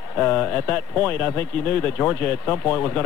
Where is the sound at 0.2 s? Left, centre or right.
Left.